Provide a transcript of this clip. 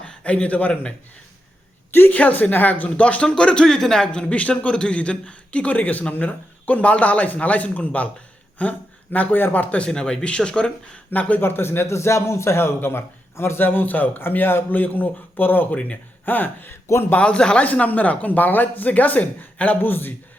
এই নিতে পারেন নাই। কি খেলছেন? হ্যাঁ, একজন 10 রান করে থুই যেতেন, একজন 20 রান করে থুই যেতেন। কি করে গেছেন আপনারা? কোন বালটা হালাইছেন? হালাইছেন কোন বাল? হ্যাঁ, না কই আর পারতেছি না ভাই, বিশ্বাস করেন, না কই পারতেছি না। এত যা মন চায় হোক, আমার আমার যা মন চায় হোক, আমি আর লইয়ে কোনো পরোয়া করি না। হ্যাঁ, কোন বাল যে হালাইছেন আপনারা, কোন বাল হালাইতে যে গেছেন এটা বুঝছি।